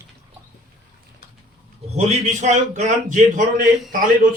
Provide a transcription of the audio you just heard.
হোলি বিষয়ক গান যে ধরনের তালে।